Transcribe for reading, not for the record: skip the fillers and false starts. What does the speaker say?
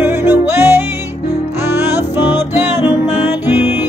Away, I fall down on my knees.